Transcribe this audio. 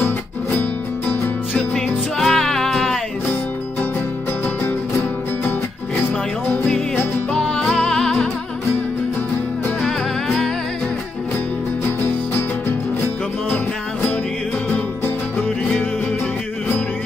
To think twice is my only advice. Come on now, who do you, who do you, do you, do